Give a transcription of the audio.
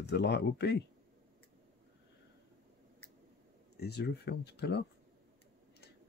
The light will be. Is there a film to pull off?